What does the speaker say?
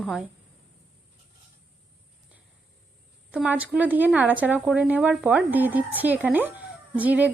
হয়। তো মাছগুলো দিয়ে নাড়াচাড়া করে নেওয়ার পর দিয়ে দিচ্ছি এখানে জিরে।